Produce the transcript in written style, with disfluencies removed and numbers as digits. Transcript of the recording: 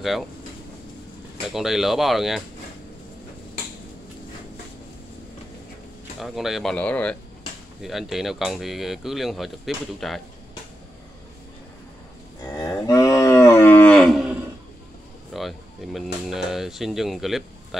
Khéo. Đây, con đây lỡ bò rồi nha. Đó, con đây bò lỡ rồi đấy. Thì anh chị nào cần thì cứ liên hệ trực tiếp với chủ trại. Rồi thì mình xin dừng clip tại.